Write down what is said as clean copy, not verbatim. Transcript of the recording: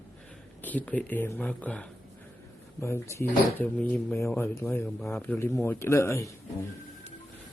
คิดไปเองมากกว่า บางทีอาจจะมีแมวอะไรไม่ก็มาเป็นรีโมทก็ได้